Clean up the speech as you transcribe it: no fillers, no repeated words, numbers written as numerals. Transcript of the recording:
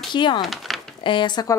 Aqui, ó, é a sacola.